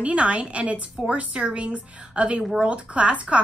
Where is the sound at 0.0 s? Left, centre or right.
Right.